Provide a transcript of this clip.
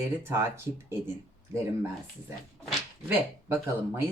Takip edin derim ben size. Ve bakalım Mayıs.